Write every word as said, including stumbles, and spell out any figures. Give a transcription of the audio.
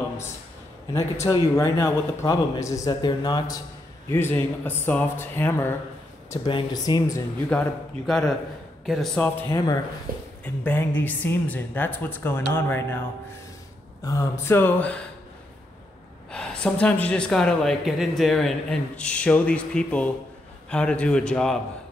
And I could tell you right now what the problem is, is that they're not using a soft hammer to bang the seams in. You gotta, you gotta get a soft hammer and bang these seams in. That's what's going on right now. Um, so sometimes you just gotta like get in there and, and show these people how to do a job.